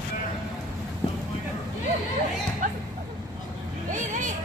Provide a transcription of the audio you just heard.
Đi đi.